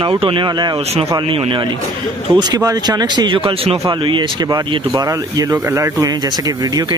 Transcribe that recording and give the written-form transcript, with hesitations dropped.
Out होने वाला है और स्नोफॉल नहीं होने वाली। तो उसके बाद अचानक से जो कल स्नोफॉल हुई है, इसके बाद ये दोबारा ये लोग अलर्ट हुए हैं, जैसे कि वीडियो के।